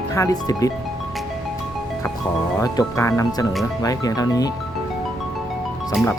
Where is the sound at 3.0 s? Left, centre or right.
Centre.